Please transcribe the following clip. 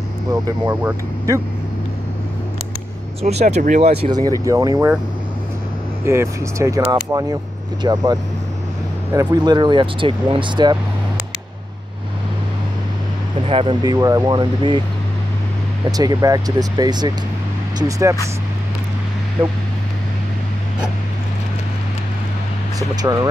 A little bit more work. Duke. So we'll just have to realize he doesn't get to go anywhere if he's taking off on you. Good job, bud. And if we literally have to take one step and have him be where I want him to be and take it back to this basic two steps. Nope. So I'm gonna turn around.